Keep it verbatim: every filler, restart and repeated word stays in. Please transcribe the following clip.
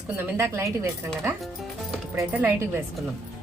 వేసుకుందాం. ఇందాక లైట్గా వేసినాం కదా, ఇప్పుడైతే లైట్గా వేసుకుందాం.